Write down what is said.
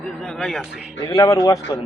জায়গায় আছে। এগুলো আবার ওয়াশ করেন।